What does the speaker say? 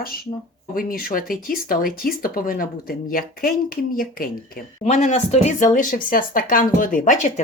Вимішувати тісто, але тісто повинно бути м'якеньке-м'якеньке. У мене на столі залишився стакан води. Бачите?